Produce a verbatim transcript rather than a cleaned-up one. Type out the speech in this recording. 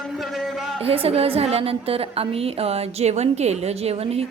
हे सगळं झाल्यानंतर आम्ही अ, जेवण केलं. जेवणही.